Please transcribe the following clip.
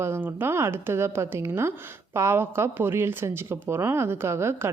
வதங்கட்டும். அடுத்ததாக பார்த்திங்கன்னா பாவக்காய் பொரியல் செஞ்சுக்க போகிறோம். அதுக்காக.